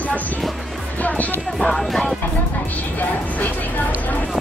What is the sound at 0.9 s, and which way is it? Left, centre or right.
Music, left.